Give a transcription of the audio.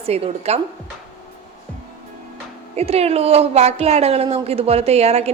ചെയ്ത് കൊടുക്കാം. ഇത്രയേ ഉള്ളൂ. ബാക്കിയുള്ള അടകളും നമുക്ക് ഇതുപോലെ തയ്യാറാക്കി.